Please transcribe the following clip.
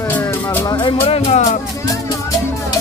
En Morena.